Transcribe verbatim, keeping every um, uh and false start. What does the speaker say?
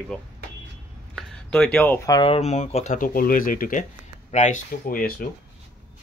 তো এতিয়া অফাৰৰ মই কথাটো ক'লোৱে যিহেতুকে প্ৰাইচটো কৈ আছোঁ।